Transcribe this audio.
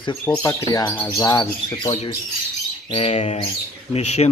Se for para criar as aves, você pode mexer.